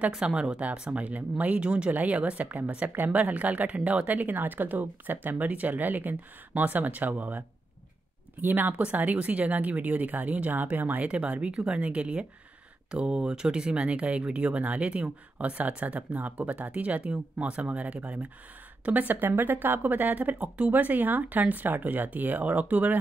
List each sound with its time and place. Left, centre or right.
0.1 s speech: centre
1.9 s a woman's voice: right
11.1 s a woman's voice: right